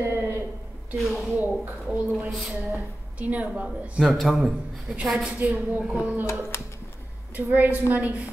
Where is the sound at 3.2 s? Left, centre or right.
Centre.